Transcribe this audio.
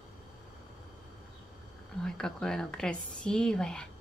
Ой, какое оно красивое.